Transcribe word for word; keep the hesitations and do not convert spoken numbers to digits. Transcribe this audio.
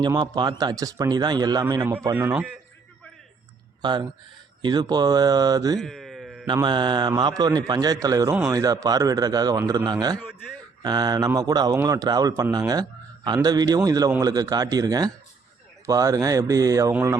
கொஞ்சமாக பார்த்து அட்ஜஸ்ட் பண்ணி தான் எல்லாமே நம்ம பண்ணணும். பாருங்க, இது போகாது நம்ம மாப்பிளவரணி பஞ்சாயத்து தலைவரும் இதை பார்வையிடுறதுக்காக வந்திருந்தாங்க. நம்ம கூட அவங்களும் ட்ராவல் பண்ணாங்க. அந்த வீடியோவும் இதில் உங்களுக்கு காட்டியிருக்கேன். பாருங்கள் எப்படி அவங்களும்.